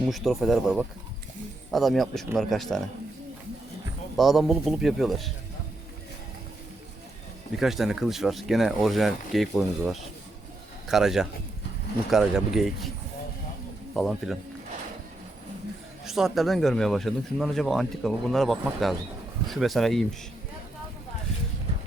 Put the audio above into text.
Muş trofeler var bak. Adam yapmış bunları kaç tane. Dağdan bulup bulup yapıyorlar. Birkaç tane kılıç var. Gene orijinal geyik boynuzu var. Karaca. Bu karaca, bu geyik. Falan filan. Şu saatlerden görmeye başladım. Şunlar acaba antika mı? Bunlara bakmak lazım. Şu mesela iyiymiş.